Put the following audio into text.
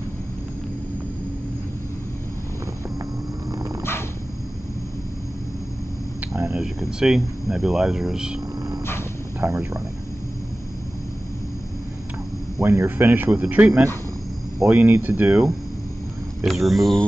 And as you can see, nebulizer's timer's running. When you're finished with the treatment, all you need to do is remove